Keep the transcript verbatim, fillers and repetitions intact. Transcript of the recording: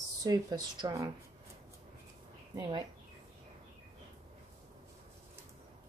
Super strong. Anyway.